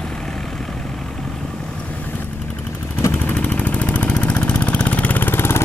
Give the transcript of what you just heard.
(no speech)